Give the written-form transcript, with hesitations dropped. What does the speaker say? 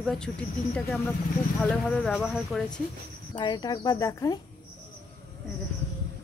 এবার ছুটির দিনটাকে আমরা খুব ভালোভাবে ব্যবহার করেছি। বাইরেটা একবার দেখাই।